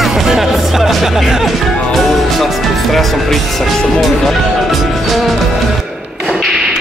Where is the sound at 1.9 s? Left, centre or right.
Centre.